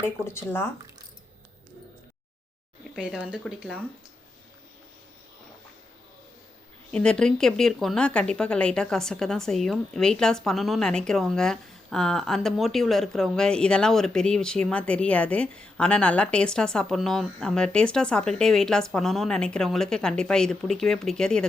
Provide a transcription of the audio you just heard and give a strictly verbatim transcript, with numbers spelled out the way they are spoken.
அப்படியே குடிச்சிடலாம். இப்போ இதை வந்து குடிக்கலாம். இந்த ட்ரிங்க் எப்படி இருக்கும்னா, கண்டிப்பாக லைட்டாக கசக்க தான் செய்யும். வெயிட் லாஸ் பண்ணணும்னு நினைக்கிறவங்க, அந்த மோட்டிவில் இருக்கிறவங்க இதெல்லாம் ஒரு பெரிய விஷயமா தெரியாது. ஆனால் நல்லா டேஸ்ட்டாக சாப்பிட்ணும், நம்ம டேஸ்ட்டாக சாப்பிட்டுக்கிட்டே வெயிட் லாஸ் பண்ணணும்னு நினைக்கிறவங்களுக்கு கண்டிப்பாக இது பிடிக்கவே பிடிக்காது. இதை.